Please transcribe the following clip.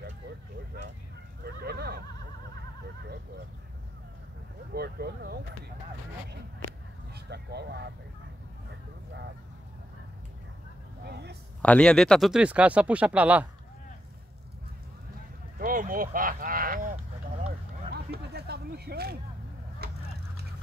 Já cortou, já. Cortou não. Cortou agora. Cortou não, filho. Ixi, tá colado, hein? Tá cruzado. Que isso? A linha dele tá tudo triscada, só puxa pra lá. Tomou! Nossa, tá largando. A pipa dele tava no chão.